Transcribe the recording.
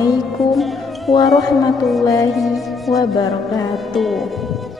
Assalamualaikum warahmatullahi wabarakatuh.